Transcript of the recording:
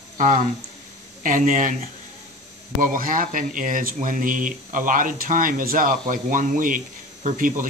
And then what will happen is when the allotted time is up, like 1 week, for people to